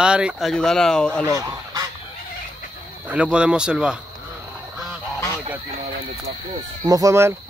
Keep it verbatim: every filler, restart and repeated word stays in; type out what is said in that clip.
Y ayudar a, al otro. Ahí lo podemos observar. ¿Cómo fue, Melo?